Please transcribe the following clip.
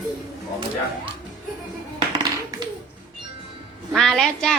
ออกหมดยัง มาแล้วจ้า